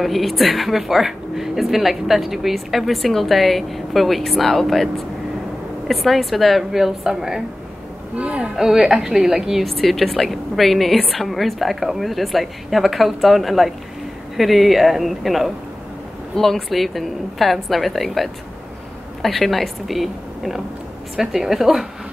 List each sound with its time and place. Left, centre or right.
0.0 s a woman's voice: centre
8.2 s speech: right
8.5 s a woman's voice: centre